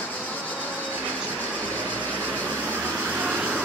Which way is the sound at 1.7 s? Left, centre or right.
Left.